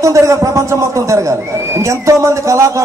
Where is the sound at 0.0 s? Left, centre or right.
Right.